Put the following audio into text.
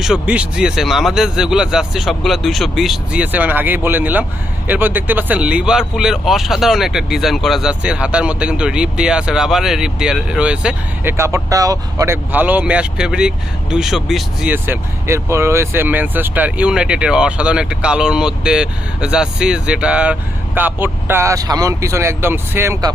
220 GSM. আমাদের যেগুলো যাচ্ছে সবগুলো 220 জিএসএম, আমি আগেই বলে নিলাম। এরপর দেখতে পাচ্ছেন লিভারপুলের অসাধারণ একটা ডিজাইন করা যাচ্ছে। এর হাতার মধ্যে কিন্তু রিপ দেওয়া আছে, রাবারের রিপ দেওয়া রয়েছে। এর কাপড়টাও অনেক ভালো, mash fabric, 220 GSM. এরপর রয়েছে ম্যানচেস্টার ইউনাইটেডের অসাধারণ একটা কালোর মধ্যে যাচ্ছি, যেটার কাপড়টা সামন পিছনে একদম সেম।